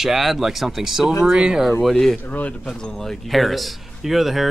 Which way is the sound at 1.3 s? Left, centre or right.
Centre.